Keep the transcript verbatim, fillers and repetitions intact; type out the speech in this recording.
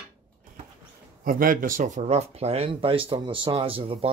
I've made myself a rough plan based on the size of the